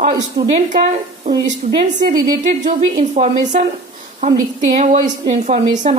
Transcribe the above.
और स्टूडेंट से रिलेटेड जो भी इंफॉर्मेशन हम लिखते हैं वो इंफॉर्मेशन।